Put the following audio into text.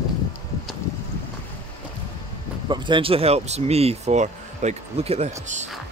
But potentially helps me for, like, look at this.